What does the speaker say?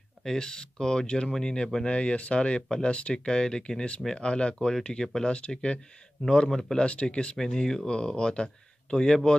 इसको जर्मनी ने बनाया। ये सारे प्लास्टिक का है, लेकिन इसमें आला क्वालिटी के प्लास्टिक है, नॉर्मल प्लास्टिक इसमें नहीं होता। तो ये बहुत।